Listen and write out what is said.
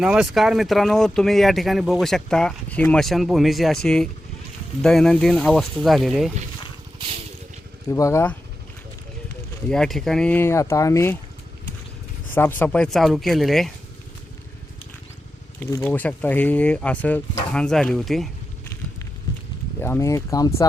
नमस्कार मित्रांनो, तुम्ही या ठिकाणी बघू शकता ही मशानभूमीची अशी दैनंदिन अवस्था झालेली आहे. ही बघा, या ठिकाणी आता आम्ही साफसफाई चालू केलेली आहे. तुम्ही बघू शकता, ही असं घाण झाली होती. आम्ही काम चालू.